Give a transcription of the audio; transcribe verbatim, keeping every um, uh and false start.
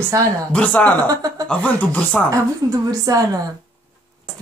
Bârsana. Bârsana. Avântul Bârsana. Avântul Bârsana.